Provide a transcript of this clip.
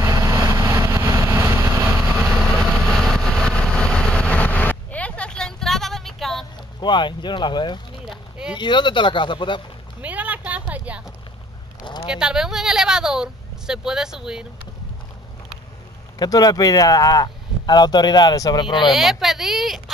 Esa es la entrada de mi casa. ¿Cuál? Yo no la veo. Mira. ¿Y dónde está la casa? Pues, mira la casa allá. Que tal vez un elevador se puede subir. ¿Qué tú le pides a las autoridades sobre el problema? Le pedí